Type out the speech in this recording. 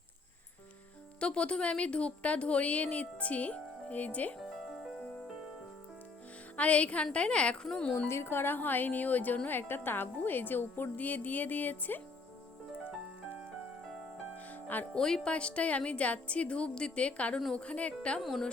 তো প্রথমে আমি ধূপটা ধরিয়ে নিচ্ছি, এই যে। আর এইখানটায় না এখনও মন্দির করা হয়নি, ওই জন্য একটা তাঁবু এই যে উপর দিয়ে দিয়ে দিয়েছে। আর ওই পাশটায় আমি যাচ্ছি ধূপ দিতে, কারণ ওখানে একটা।